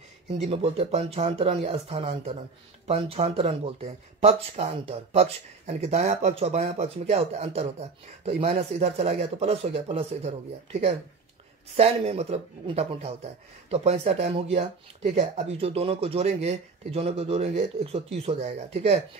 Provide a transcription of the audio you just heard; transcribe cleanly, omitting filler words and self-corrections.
हिंदी में बोलते हैं पंचांतरण या स्थानांतरण, पंचांतरण बोलते हैं। पक्ष का अंतर, पक्ष यानी कि दायां पक्ष और बायां पक्ष में क्या होता है, अंतर होता है। तो माइनस इधर चला गया तो प्लस हो गया, प्लस इधर हो गया, ठीक है। साइन में मतलब उल्टा पुल्टा होता है। तो 65 टाइम हो गया, ठीक है। अभी जो दोनों को जोड़ेंगे तो दोनों को जोड़ेंगे तो 130 हो जाएगा, ठीक है।